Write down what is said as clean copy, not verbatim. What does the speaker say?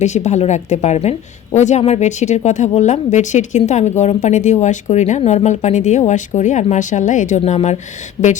বেশি ভালো রাখতে পারবেন। ওই যে আমার বেডশিটের কথা বললাম, বেডশিট কিন্তু আমি গরম পানি দিয়ে ওয়াশ করি না, নর্মাল পানি দিয়ে ওয়াশ করি। আর মাশাআল্লাহ এজন্য আমার বেডশিট।